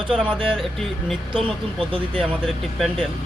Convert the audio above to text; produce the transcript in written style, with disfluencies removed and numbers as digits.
বছর আমাদের একটি নিত্য নতুন পদ্ধতিতে আমাদের একটি প্যান্ডেল।